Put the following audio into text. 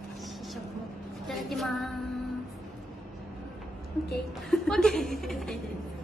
試食いただきます。オッケー。オッケー。